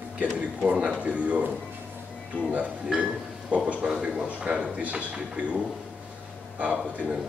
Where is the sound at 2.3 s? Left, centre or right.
Left.